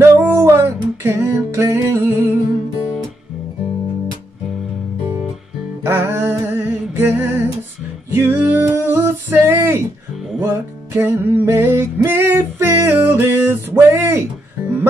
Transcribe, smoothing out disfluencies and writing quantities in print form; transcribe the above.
No one can claim. I guess you say what can make me feel this way.